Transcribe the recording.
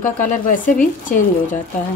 उनका कलर वैसे भी चेंज हो जाता है।